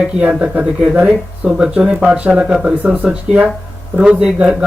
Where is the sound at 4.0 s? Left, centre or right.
Centre.